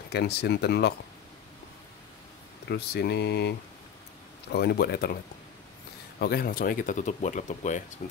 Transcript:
Kensington lock. Terus ini, oh ini buat Ethernet. Oke, langsung aja kita tutup buat laptop gue ya, sebentar.